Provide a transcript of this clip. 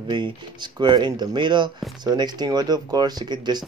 A square in the middle. So next thing we do, of course, you could just